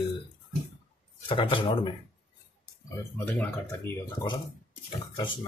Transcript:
Esta carta es enorme. A ver, no tengo una carta aquí de otra cosa. Esta carta es una